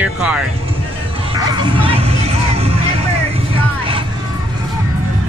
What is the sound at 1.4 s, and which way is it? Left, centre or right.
Music, centre.